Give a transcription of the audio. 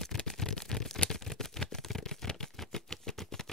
(no speech)